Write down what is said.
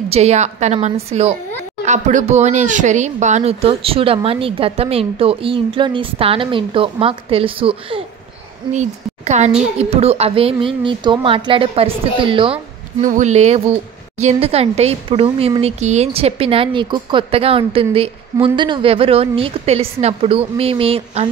జయ తన మనసులో. అప్పుడు భువనేశ్వరి భానుతో, చూడమ్మా, నీ గతం ఏంటో, ఈ ఇంట్లో నీ స్థానం ఏంటో మాకు తెలుసు. కానీ ఇప్పుడు అవేమీ నీతో మాట్లాడే పరిస్థితుల్లో నువ్వు లేవు. ఎందుకంటే ఇప్పుడు మేము నీకు ఏం చెప్పినా నీకు కొత్తగా ఉంటుంది. ముందు నువ్వెవరో నీకు తెలిసినప్పుడు మేమే.